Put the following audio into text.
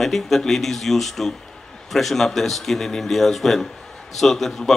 That ladies use to freshen up their skin in India as well. So that's about.